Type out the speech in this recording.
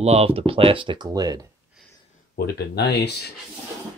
Love the plastic lid. Would have been nice.